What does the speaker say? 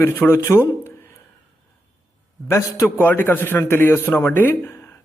మీరు చూడొచ్చు. Best quality construction అని తెలియజేస్తున్నామండి.